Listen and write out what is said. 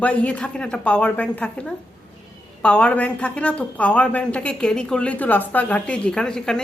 বা ইয়ে থাকে না, একটা পাওয়ার ব্যাংক থাকে না, পাওয়ার ব্যাংক থাকে না, তো পাওয়ার ব্যাংকটাকে ক্যারি করলেই তো রাস্তাঘাটে যেখানে সেখানে।